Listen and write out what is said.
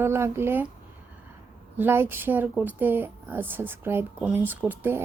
লাগলে like, share করতে আর subscribe, comments করতে।